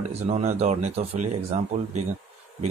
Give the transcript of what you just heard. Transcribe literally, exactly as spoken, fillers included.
Is known as the ornithophily. Example,